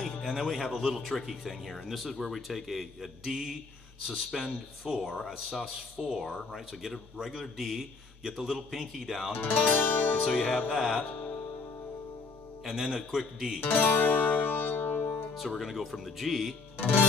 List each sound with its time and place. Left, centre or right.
0.2 s speech: centre
9.3 s music: left
10.3 s music: centre
10.7 s speech: centre
12.6 s speech: centre
13.6 s music: left
15.3 s speech: centre
16.7 s speech: left